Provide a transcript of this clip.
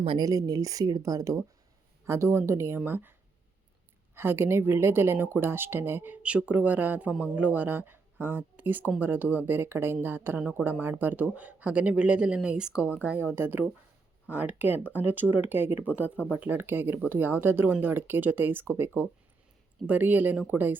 ಮನೇಲಿ ನಿಲ್ಲಿಸಿ ಇಡಬಾರ್ದು, ಅದು ಒಂದು ನಿಯಮ. ಹಾಗೆಯೇ ವೀಳ್ಯದೆಲೆನೂ ಕೂಡ ಅಷ್ಟೇ, ಶುಕ್ರವಾರ ಅಥವಾ ಮಂಗಳವಾರ ಈಸ್ಕೊಂಬರೋದು ಬೇರೆ ಕಡೆಯಿಂದ, ಆ ಥರನೂ ಕೂಡ ಮಾಡಬಾರ್ದು. ಹಾಗೆಯೇ ವೀಳ್ಯದೆಲೆನ ಈಸ್ಕೋವಾಗ ಯಾವುದಾದ್ರೂ ಅಡಿಕೆ, ಅಂದರೆ ಚೂರು ಅಡಿಕೆ ಆಗಿರ್ಬೋದು ಅಥವಾ ಬಟ್ಲಡಿಕೆ ಆಗಿರ್ಬೋದು, ಯಾವುದಾದ್ರೂ ಒಂದು ಅಡಿಕೆ ಜೊತೆ ಈಸ್ಕೋಬೇಕು. ಬರೀ ಎಲೆನೂ ಕೂಡ.